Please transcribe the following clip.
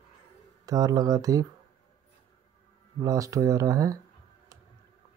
तार लगाते ही ब्लास्ट हो जा रहा है।